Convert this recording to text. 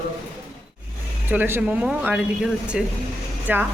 চলে এসে মোমো, আর এদিকে হচ্ছে চা।